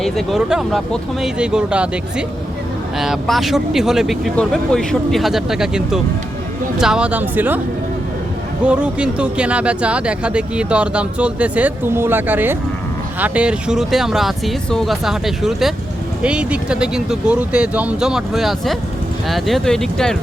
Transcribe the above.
এই যে গরুটা আমরা প্রথমেই যে গরুটা দেখছি 62 হলে বিক্রি করবে, 65,000 টাকা কিন্তু চাওয়া দাম ছিল। গরু কিন্তু কেনা বেচা দেখা দেখি দরদাম চলতেছে তুমুল আকারে। হাটের শুরুতে আমরা আছি, চৌগাছা হাটের শুরুতে। এই দিকটাতে কিন্তু গরুতে জমজমাট হয়ে আছে, যেহেতু এই দিকটায়।